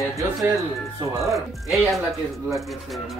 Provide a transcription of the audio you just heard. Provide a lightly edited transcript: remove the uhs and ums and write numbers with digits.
Yo soy el sobador. Ella es la que se